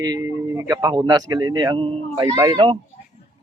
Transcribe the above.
Gapahunas gali ni ang baybay, no?